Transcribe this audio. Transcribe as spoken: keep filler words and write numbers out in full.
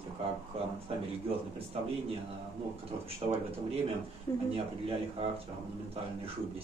Как сами религиозные представления, ну, которые существовали в это время, mm-hmm. они определяли характер монументальной живописи.